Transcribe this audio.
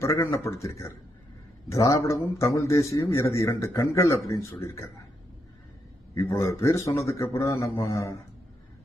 பிரகடனப்படுத்தியிருக்காரு. திராவிடமும் தமிழ் தேசியம் எனது இரண்டு கண்கள் அப்படின்னு சொல்லியிருக்காரு. இவ்வளவு பேர் சொன்னதுக்கு அப்புறம் நம்ம